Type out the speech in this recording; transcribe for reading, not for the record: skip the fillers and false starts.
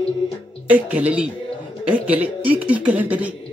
E kɛlɛli, e kɛlɛ, i kɛlɛ tɛ dɛ.